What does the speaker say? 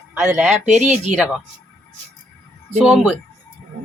அதில் பெரிய ஜீரகம், சோம்பு.